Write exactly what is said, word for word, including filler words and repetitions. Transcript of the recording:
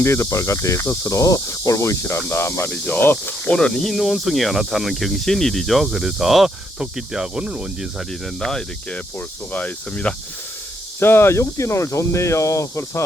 데도 빨갛게 해서 서로 꼴보기 싫어한다 말이죠. 오늘은 흰 원숭이가 나타나는 경신일이죠. 그래서 토끼띠하고는 원진살이 된다, 이렇게 볼 수가 있습니다. 자, 용띠는 오늘 좋네요. 그래서.